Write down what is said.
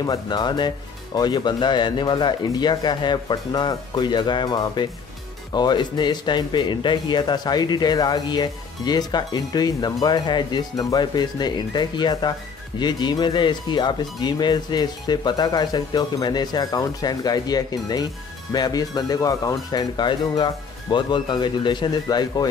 अदनान है और ये बंदा रहने वाला इंडिया का है, पटना कोई जगह है वहाँ पे, और इसने इस टाइम पे इंटर किया था। सारी डिटेल आ गई है। ये इसका एंट्री नंबर है जिस नंबर पे इसने इंटर किया था। ये जीमेल है इसकी, आप इस जीमेल से इससे पता कर सकते हो कि मैंने इसे अकाउंट सेंड कर दिया कि नहीं। मैं अभी इस बंदे को अकाउंट सेंड कर दूंगा। बहुत बहुत कंग्रेचुलेशन इस भाई को।